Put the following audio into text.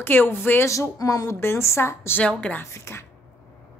Porque eu vejo uma mudança geográfica.